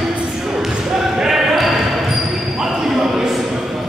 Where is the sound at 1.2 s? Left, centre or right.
Centre.